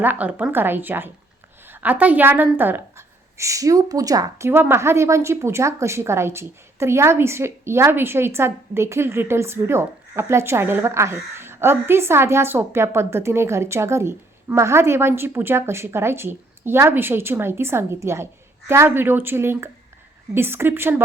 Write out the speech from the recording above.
अर्पण करायची आहे. आता यानंतर शिवपूजा किंवा महादेवांची पूजा कशी करायची, तर याविषयीचा देखील डिटेल्स व्हिडिओ आपल्या चॅनलवर आहे. अगदी साध्या सोप्या पद्धतीने घरच्या घरी महादेवांची पूजा कशी करायची याविषयीची माहिती सांगितली आहे. त्या व्हिडिओची लिंक डिस्क्रिप्शन.